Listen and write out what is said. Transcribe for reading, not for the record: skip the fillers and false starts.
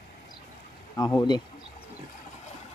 Ang huli.